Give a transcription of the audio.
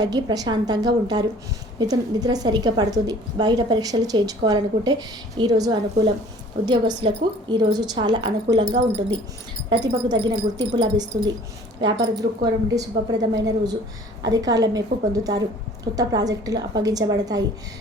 తగ్గి ప్రశాంతంగా ఉంటారు. నిద్ర సరిగ్గా పడుతుంది. బయట పరీక్షలు చేయించుకోవాలనుకుంటే ఈరోజు అనుకూలం. ఉద్యోగస్తులకు ఈరోజు చాలా అనుకూలంగా ఉంటుంది. ప్రతిభకు తగిన గుర్తింపు లభిస్తుంది. వ్యాపార దృక్కోణం నుండి శుభప్రదమైన రోజు. అధికారుల మెప్పు పొందుతారు. కొత్త ప్రాజెక్టులు అప్పగించబడతాయి.